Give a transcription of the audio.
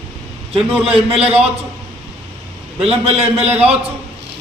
చెన్నూరులో MLA కావచ్చు, Bellampalli MLA కావచ్చు.